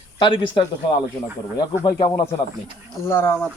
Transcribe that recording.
তারই বিস্তারিত আলোচনা করবো। ইয়াকুব ভাই, কেমন আছেন আপনি? আল্লাহ রহমত।